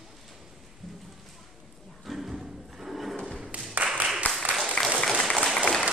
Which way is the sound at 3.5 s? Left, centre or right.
Right.